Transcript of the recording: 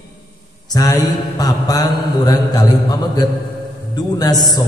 Cai papang murang kalih pameget dunas.